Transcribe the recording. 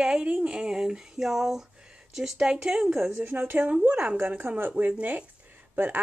And y'all just stay tuned because there's no telling what I'm going to come up with next. But